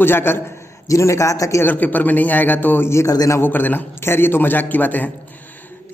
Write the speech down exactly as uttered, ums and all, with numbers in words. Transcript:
जाकर, जिन्होंने कहा था कि अगर पेपर में नहीं आएगा तो ये कर देना वो कर देना। खैर ये तो मजाक की बातें हैं।